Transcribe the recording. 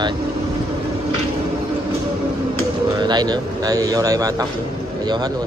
Rồi đây nữa, đây vô đây ba tóc nữa, vô hết luôn.